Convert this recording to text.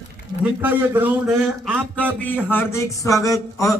जिनका ये ग्राउंड है, आपका भी हार्दिक स्वागत और।